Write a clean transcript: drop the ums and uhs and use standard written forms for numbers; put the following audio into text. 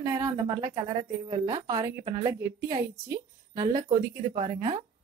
நேரம் அந்த மாதிரிலாம் கிளற தேவையில்லை. பாருங்க, இப்போ நல்லா கெட்டி ஆயிடுச்சு, நல்லா கொதிக்குது பாருங்க.